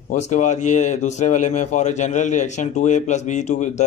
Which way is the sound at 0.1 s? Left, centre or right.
Left.